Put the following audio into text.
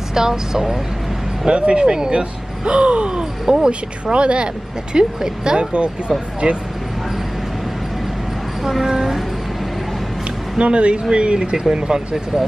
Style sauce. No fish fingers. Oh, we should try them. They're £2 though. No porky sausages. None of these really tickling my fancy today.